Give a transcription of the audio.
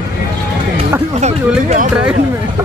उसको झूलेंगे ड्रैगन में।